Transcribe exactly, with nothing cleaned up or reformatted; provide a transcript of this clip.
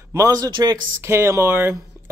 Mazdatrix K M R.